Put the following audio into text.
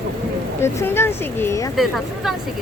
이거 충전식이에요? 네, 다 충전식이에요.